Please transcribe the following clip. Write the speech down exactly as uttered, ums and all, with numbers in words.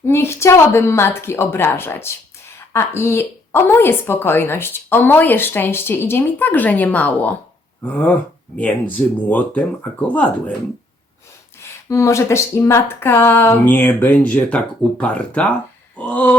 Nie chciałabym matki obrażać. A i o moje spokojność, o moje szczęście idzie mi także niemało. O, między młotem a kowadłem. Może też i matka. Nie będzie tak uparta? O,